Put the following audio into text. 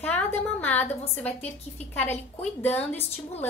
Cada mamada você vai ter que ficar ali cuidando, estimulando.